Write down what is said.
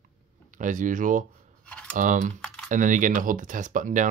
as usual. And then again, to hold the test button down.